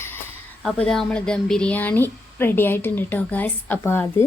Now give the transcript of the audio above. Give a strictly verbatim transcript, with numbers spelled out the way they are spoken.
അപ്പോൾ ഇതാ നമ്മൾ ദം ബിരിയാണി റെഡി ആയിട്ടുണ്ട് കേട്ടോ ഗായ്സ്. അപ്പോൾ അത്.